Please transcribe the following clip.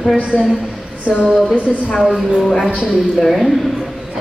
Person. So this is how you actually learn.